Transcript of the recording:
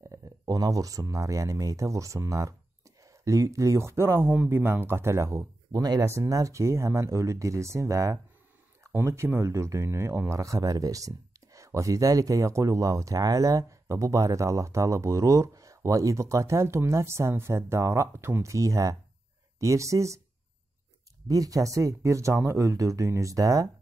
ona vursunlar, yəni meyitə vursunlar. Liyuxbirahum bimən qatələhu. Bunu eləsinlər ki, həmən ölü dirilsin və onu kim öldürdüyünü onlara xəbər versin. Və fi zəlikə yəqulullahu Teala, və bu barədə Allah Taala buyurur: "Və iz qataltum nəfsən fədara'tum fiha." Deyir, siz bir kəsi, bir canı öldürdüyünüzdə.